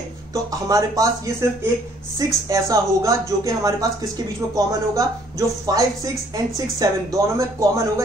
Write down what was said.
तो हमारे पास ये सिर्फ एक 6 ऐसा होगा जो कि हमारे पास किसके बीच में कॉमन होगा, जो 5 6 एंड 6 7 दोनों में कॉमन होगा।